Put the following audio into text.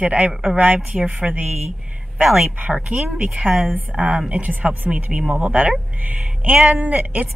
I arrived here for the valet parking because it just helps me to be mobile better. And it's